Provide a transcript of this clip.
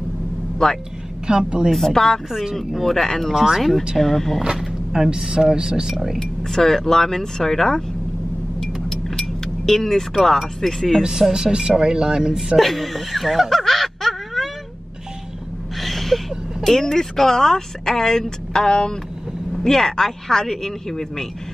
Like, can't believe sparkling water and lime. I just feel terrible. I'm so, so sorry. So lime and soda in this glass. This is... I'm so, so sorry, lime and soda in this glass. In this glass, and yeah, I had it in here with me.